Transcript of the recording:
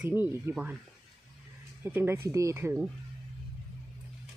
สิมีอีกอยู่บ่หั่น เฮ็ดจั่งใดสิเดถึง